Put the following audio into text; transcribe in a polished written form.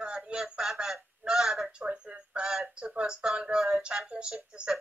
But ESF had no other choices but to postpone the championship to September.